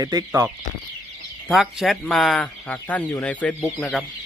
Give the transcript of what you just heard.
TikTok ทักแชทมาหากท่านอยู่ใน Facebook นะครับ